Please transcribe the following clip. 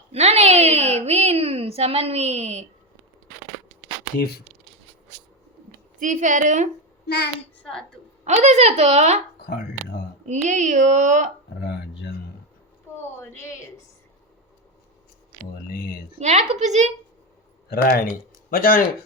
ನಾನೇ win Samanvi. Thief. Chief ಯಾರು? ನಾನು. ಸಾತು. ಹೌದಾ ಸಾತು? ಕಳ್ಳ. ಅಯ್ಯಯ್ಯೋ. ರಾಜ. ಪೊಲೀಸ್. ಪೊಲೀಸ್. ಯಾಕೆ ಪೂಜಿ? ರಾಣಿ. ಮತ್ತೆ ಅವನಿಗೆ.